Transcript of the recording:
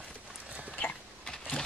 Okay.